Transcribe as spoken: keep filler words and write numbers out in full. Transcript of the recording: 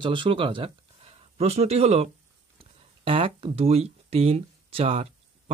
চলো শুরু করা যাক। প্রশ্নটি হলো এক দুই তিন চার।